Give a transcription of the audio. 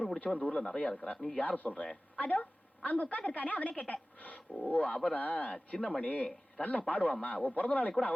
பிடிச்சவன் ஊர்ல நிறைய இருக்கிறான். நீ யார சொல்ற? அதோ அங்க உட்கார்ந்து இருக்கானே அவனே கேட்டேன். ஓ, அவனா? சின்னமணி நல்லா பாடுவாமா. உன் பிறந்த நாளைக்கு கூட.